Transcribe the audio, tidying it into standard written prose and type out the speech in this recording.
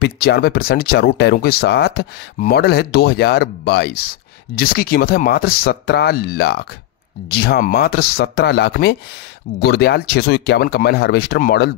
95% चारों टायरों के साथ, मॉडल है 2022, जिसकी कीमत है मात्र 17 लाख। जी हां, मात्र 17 लाख में गुरदयाल 651 combine harvester model